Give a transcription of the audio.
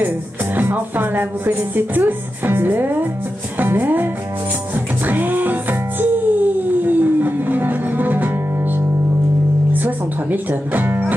Enfin là, vous connaissez tous le Prestige. 63 000 tonnes.